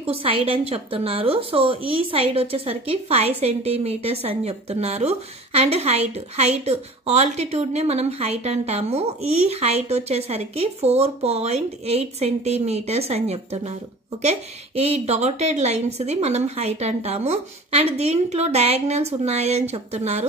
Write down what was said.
Side అని చెప్తున్నారు. So ఈ సైడ్ వచ్చేసరికి 5 సెంటీమీటర్స్ అని చెప్తున్నారు. అండ్ హైట్ ఆల్టిట్యూడ్ని మనం హైట్ అంటాము. ఈ హైట్ వచ్చేసరికి 4.8 సెంటీమీటర్స్ అని చెప్తున్నారు. ఓకే, ఈ డాటెడ్ లైన్స్ది మనం హైట్ అంటాము. అండ్ దీంట్లో డయాగ్నల్స్ ఉన్నాయి అని చెప్తున్నారు.